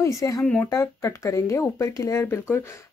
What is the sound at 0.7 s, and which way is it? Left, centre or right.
Speech, left.